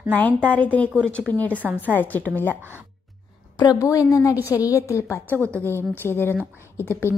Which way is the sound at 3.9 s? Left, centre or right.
Left.